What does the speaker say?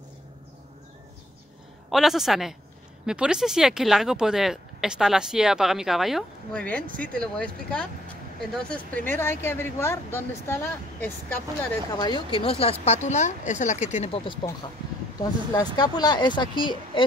Hola Susanne, ¿me puedes decir qué largo puede estar la silla para mi caballo? Muy bien, sí, te lo voy a explicar. Entonces, primero hay que averiguar dónde está la escápula del caballo, que no es la espátula, esa es la que tiene Bob Esponja. Entonces, la escápula es aquí.